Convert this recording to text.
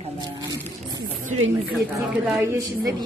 Siz süreniz yettiği kadar yaşında bir.